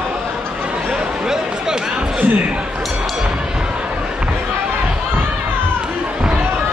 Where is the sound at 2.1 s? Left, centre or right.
Right.